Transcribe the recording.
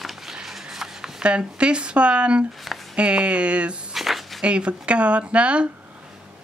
Then this one is Ava Gardner.